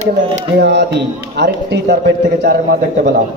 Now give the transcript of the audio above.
জিহাদি আরেকটি তার পেট থেকে চারের মার দেখতে পেলাম।